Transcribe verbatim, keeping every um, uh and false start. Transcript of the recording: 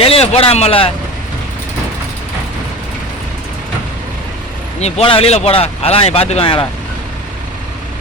வெளியில் போடாமல நீ போடா, வெளியில் போடா, அதெல்லாம் நீ பார்த்துக்குவாங்கடா.